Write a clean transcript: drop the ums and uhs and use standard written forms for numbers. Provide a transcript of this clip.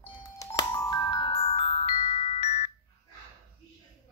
(no speech)